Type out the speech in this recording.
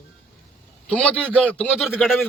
తుంగతుర్తి గడ్డ మీద.